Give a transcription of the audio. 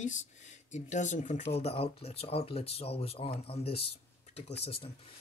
It doesn't control the outlet, so outlet is always on this particular system.